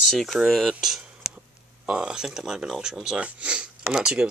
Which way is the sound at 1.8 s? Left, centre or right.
Centre.